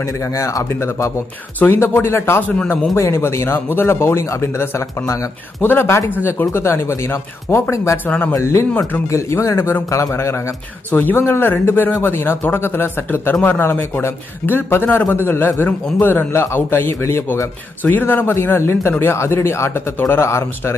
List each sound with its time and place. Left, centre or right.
0.0 s speech: left
5.6 s speech: left
8.0 s speech: left
8.3 s a man's voice: left
10.9 s speech: left